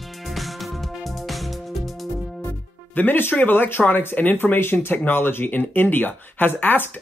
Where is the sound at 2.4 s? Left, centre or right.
Left.